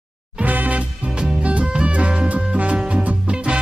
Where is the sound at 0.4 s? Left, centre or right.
Right.